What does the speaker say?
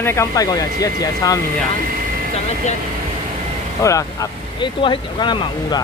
你讲拜五夜市啊，食炒面啊。好啦，啊，拄仔彼条敢若嘛有啦。